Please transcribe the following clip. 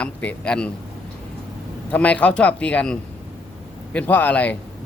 มเตะกัน ทำไมเขาชอบตีกัน เป็นเพราะอะไร?